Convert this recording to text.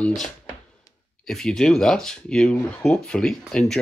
if you do that, you'll hopefully enjoy.